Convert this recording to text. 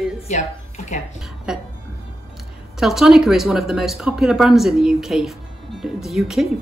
Yeah, okay. Teltonika is one of the most popular brands in the UK. The UK?